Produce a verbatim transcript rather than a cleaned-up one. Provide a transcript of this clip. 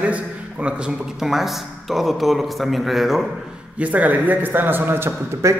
Conozcas un poquito más todo, todo lo que está a mi alrededor. Y esta galería que está en la zona de Chapultepec.